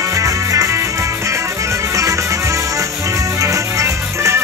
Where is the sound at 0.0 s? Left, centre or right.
Right.